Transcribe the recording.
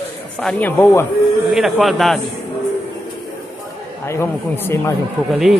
Farinha boa, primeira qualidade. Aí vamos conhecer mais um pouco ali.